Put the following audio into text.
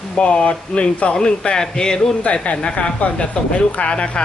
บอร์ด 1218A รุ่นใส่แผ่นนะครับ ก่อนจะส่งให้ลูกค้านะครับ